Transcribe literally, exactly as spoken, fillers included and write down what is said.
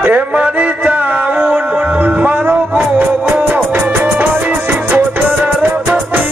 એ મારી ચાઉંડ, મારો ગોગો, મારી સિકોતર. રમતી.